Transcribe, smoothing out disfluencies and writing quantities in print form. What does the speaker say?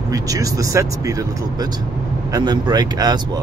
Reduce the set speed a little bit and then brake as well.